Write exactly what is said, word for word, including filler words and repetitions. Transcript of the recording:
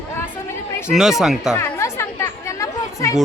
असं म्हणजे प्रेशर न सांगता. न सांगता त्यांना प्रोत्साहित.